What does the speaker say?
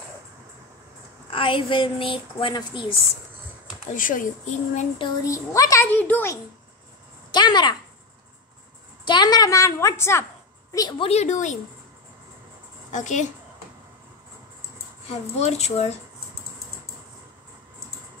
I will make one of these. I'll show you. Inventory. What are you doing? Camera. Cameraman, what's up? What are you doing? Okay. Have virtual.